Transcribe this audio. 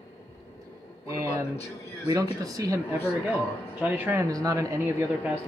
And we don't get to see him ever again. Johnny Tran is not in any of the other Fast